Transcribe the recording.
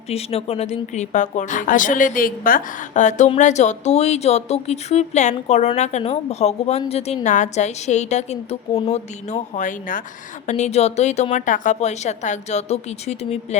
কৃষ্ণ কোনোদিন কৃপা করবে। আসলে দেখবা তোমরা যতই যত কিছুই প্ল্যান করো না কেন, ভগবান যদি না চায় সেইটা কিন্তু কোনো দিনও হয় না। মানে যতই তোমার টাকা পয়সা থাক, যত কিছুই তুমি প্ল্যান।